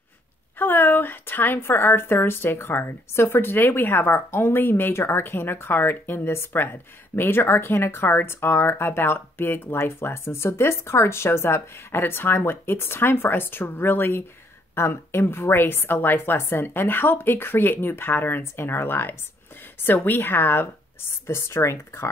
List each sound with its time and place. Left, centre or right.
0.6 s a woman's voice: left